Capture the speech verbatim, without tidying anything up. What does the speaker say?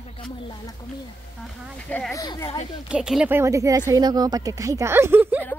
Sacamos la, la comida. Ajá, hay que, hay que hacer algo. ¿Qué, qué le podemos decir al Chalino como para que caiga?